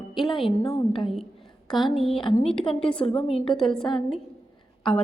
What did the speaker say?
ఇలా ఎన్నో ఉంటాయి. కానీ అన్నిటికంటే సులభం ఏంటో తెలుసా అండి?